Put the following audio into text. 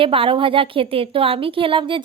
বারো ভাজা খেতে। তো আমি খেলাম যে।